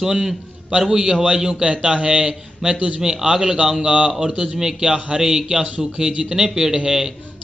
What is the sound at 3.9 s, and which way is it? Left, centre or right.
Speech, right.